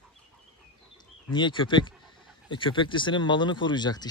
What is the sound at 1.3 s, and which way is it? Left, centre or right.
Speech, centre.